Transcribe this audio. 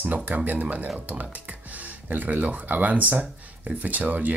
No cambian de manera automática. El reloj avanza, el fechador llega.